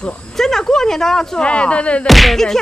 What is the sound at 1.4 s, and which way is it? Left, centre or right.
Speech, left.